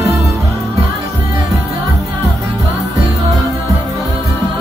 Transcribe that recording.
עד שהגעת חיפשתי עוד אהבה.